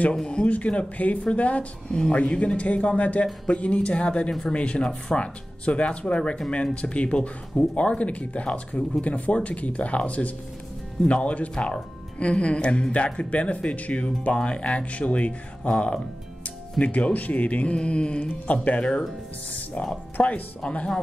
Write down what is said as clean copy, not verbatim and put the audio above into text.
So who's going to pay for that? Are you going to take on that debt? But you need to have that information up front. So that's what I recommend to people who are going to keep the house, who can afford to keep the house, is knowledge is power. And that could benefit you by actually negotiating a better price on the house.